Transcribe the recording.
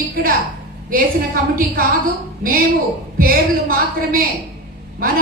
ఇక్కడ వేసిన కమిటీ కాదు. మేము పేర్లు మాత్రమే. మన.